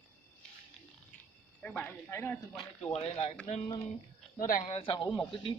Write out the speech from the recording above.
Các bạn nhìn thấy nó xung quanh cái chùa đây là nó đang sở hữu một cái kiến.